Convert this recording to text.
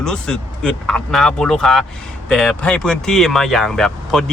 รู้สึกอึดอัดนะครับคุณลูกค้า แต่ให้พื้นที่มาอย่างแบบพอดี